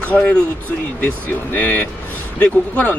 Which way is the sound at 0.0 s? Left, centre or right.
Centre.